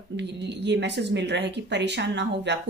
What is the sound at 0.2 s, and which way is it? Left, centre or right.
Speech, right.